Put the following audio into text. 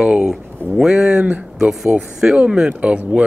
So when the fulfillment of what